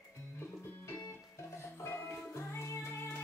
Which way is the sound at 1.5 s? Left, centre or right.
Left.